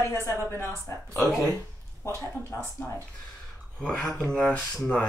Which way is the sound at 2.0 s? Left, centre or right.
Left.